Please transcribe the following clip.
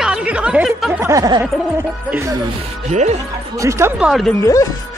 ये सिस्टम पाड़ देंगे।